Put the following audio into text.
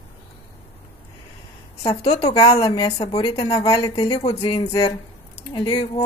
Σε αυτό το γάλα μέσα μπορείτε να βάλετε λίγο ginger, λίγο.